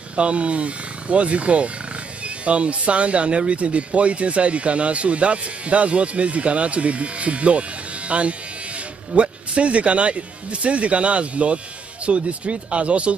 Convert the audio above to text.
What's it called? Sand and everything, they pour it inside the canal. So that's what makes the canal to block. And since the canal has blocked, so the street has also.